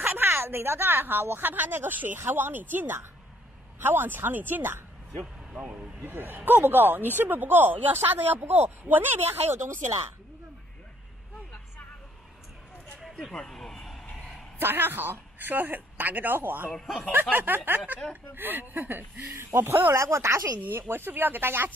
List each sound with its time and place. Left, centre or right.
0.0 s speech: right
5.2 s speech: centre
6.1 s speech: right
8.6 s speech: right
13.2 s vehicle: centre
14.6 s speech: right
16.7 s speech: centre
17.1 s speech: right
19.2 s speech: right
20.1 s speech: right
20.9 s speech: right